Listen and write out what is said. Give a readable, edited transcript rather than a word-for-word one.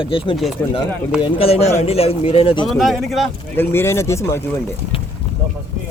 Adjustment చేసుకున్నా కొద్దిగా వెనకాలైనా రండి, లేకపోతే మీరైనా తీసుకోండి, లేకపోతే మీరైనా తీసి మాకు ఇవ్వండి.